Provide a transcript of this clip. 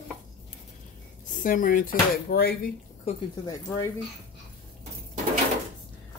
Simmer into that gravy, cook into that gravy.